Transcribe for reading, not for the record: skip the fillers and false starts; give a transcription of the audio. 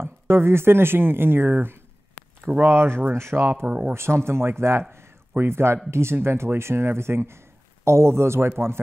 So if you're finishing in your garage or in a shop or something like that, where you've got decent ventilation and everything, all of those wipe-on